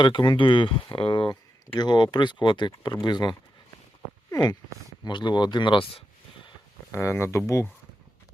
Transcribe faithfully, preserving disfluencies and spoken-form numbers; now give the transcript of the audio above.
Рекомендую е, його оприскувати приблизно, ну, можливо, один раз е, на добу.